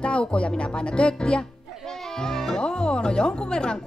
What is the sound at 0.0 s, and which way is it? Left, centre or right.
Speech, left.